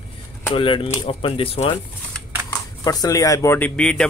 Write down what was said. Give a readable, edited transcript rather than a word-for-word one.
So let me open this one. Personally, I bought the